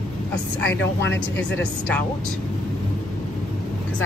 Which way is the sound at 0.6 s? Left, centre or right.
Left.